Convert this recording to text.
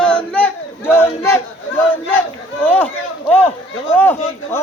John left, John left, John left. Oh.